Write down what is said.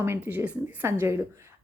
Commentary చేసింది సంజయుడు.